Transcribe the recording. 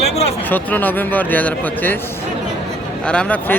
17 November 2025। আর আমরা।